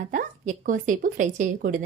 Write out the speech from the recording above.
ఎక్కువసేపు ఫ్రై చేయకూడదు.